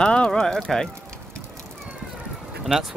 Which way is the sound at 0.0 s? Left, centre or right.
Centre.